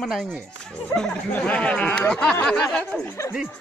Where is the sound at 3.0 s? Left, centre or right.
Left.